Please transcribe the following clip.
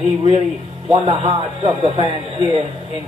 He really won the hearts of the fans here in